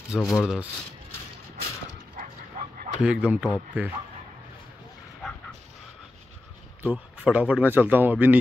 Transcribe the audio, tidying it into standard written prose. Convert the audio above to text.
ज़बरदस्त, एकदम टॉप पे। तो फटाफट मैं चलता हूँ अभी।